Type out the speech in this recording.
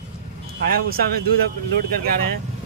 Hayabusa में दूध अब लोड करके आ रहे हैं।